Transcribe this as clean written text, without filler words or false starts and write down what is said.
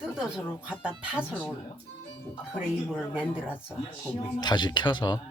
뜯어서 갖다 타서 그래 이불을 만들었어 봄에. 다시 켜서.